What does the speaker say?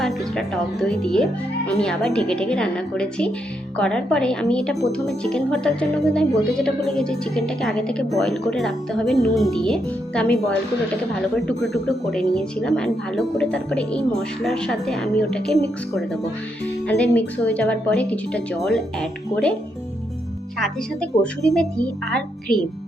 আর কিছুটা টক দই দিয়ে আমি আবার ঢেকে ঢেকে রান্না করেছি। করার পরে আমি এটা প্রথমে চিকেন ভর্তার জন্য কিন্তু আমি বলতে যেটা ভুলে গেছি, চিকেনটাকে আগে থেকে বয়েল করে রাখতে হবে নুন দিয়ে। তো আমি বয়েল করে ওটাকে ভালো করে টুকরো টুকরো করে নিয়েছিলাম অ্যান্ড ভালো করে তারপরে এই মশলার সাথে আমি ওটাকে মিক্স করে দেবো। And then mix হয়ে যাওয়ার পরে কিছুটা জল অ্যাড করে সাথে সাথে কসুরি মেথি আর ক্রিম।